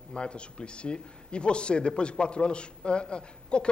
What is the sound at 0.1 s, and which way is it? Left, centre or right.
A man's voice, left.